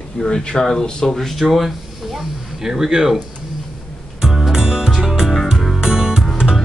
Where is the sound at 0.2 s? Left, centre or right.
Left.